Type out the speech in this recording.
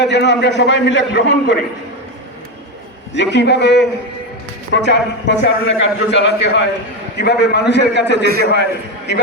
যেন আমরা সবাই মিলে গ্রহণ করি যে কিভাবে প্রচারণা কার্য চালাতে হয়, কিভাবে মানুষের কাছে যেতে হয়, কিভাবে।